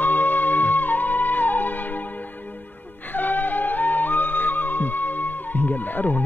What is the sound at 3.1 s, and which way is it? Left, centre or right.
Music, left.